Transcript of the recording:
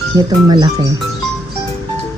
Itong malaki.